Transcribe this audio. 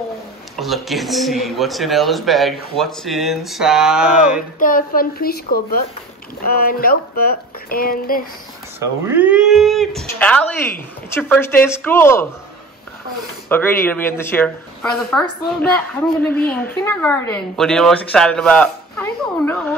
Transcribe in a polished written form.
Look and see what's in Ella's bag. What's inside? Oh, the fun preschool book, a notebook, and this. Sweet! Allie, it's your first day of school. What grade are you going to be in this year? For the first little bit, I'm going to be in kindergarten. What are you most excited about? I don't know.